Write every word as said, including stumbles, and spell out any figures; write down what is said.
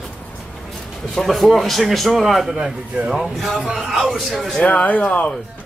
Dat is van de vorige singer-songwriter, denk ik. Hè? Ja, van een oude singer. Ja, hele oude.